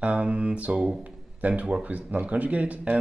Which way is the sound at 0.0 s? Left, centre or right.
Right.